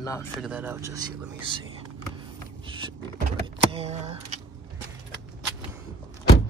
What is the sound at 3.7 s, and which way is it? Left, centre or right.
Power windows, right.